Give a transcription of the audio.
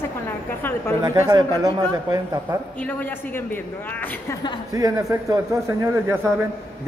Con la caja de palomitas. Con la caja de palomas se pueden tapar. Y luego ya siguen viendo. Sí, en efecto, entonces, señores, ya saben.